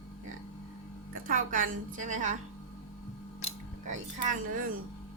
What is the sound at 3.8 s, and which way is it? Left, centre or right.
Speech, right.